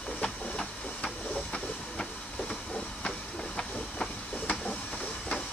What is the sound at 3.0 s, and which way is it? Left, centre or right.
Train, left.